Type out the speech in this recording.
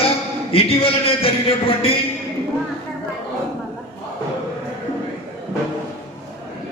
ఇటీవలనే జరిగినటువంటి.